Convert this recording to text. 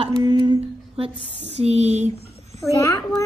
Let's see. That one.